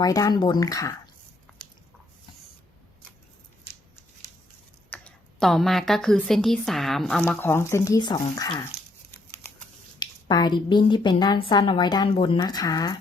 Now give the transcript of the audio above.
ไว้ด้านบนค่ะ ต่อมาก็คือเส้นที่3เอามาคล้องเส้นที่2ค่ะ ปลายริบบิ้นที่เป็นด้านสั้นเอาไว้ด้านบนนะคะ